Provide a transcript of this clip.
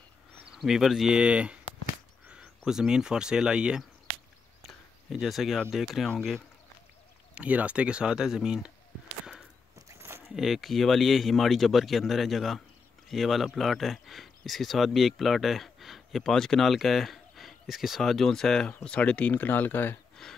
Viewers, ये कुछ ज़मीन फॉर सेल आई है। जैसा कि आप देख रहे होंगे, ये रास्ते के साथ है ज़मीन। एक ये वाली है, हिमाड़ी जब्बर के अंदर है जगह। ये वाला प्लाट है, इसके साथ भी एक प्लाट है। ये 5 कनाल का है, इसके साथ जो सा है वो 3.5 कनाल का है।